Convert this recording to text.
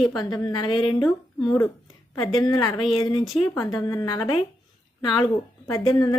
1942, 3 1865 నుంచి 1940, 4 1800.